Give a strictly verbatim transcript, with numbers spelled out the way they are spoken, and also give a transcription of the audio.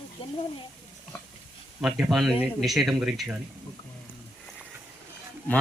మద్యపాన ని- నిషేధం గురించి కానీ.